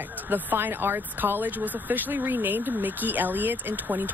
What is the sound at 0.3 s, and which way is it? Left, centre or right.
Speech, right.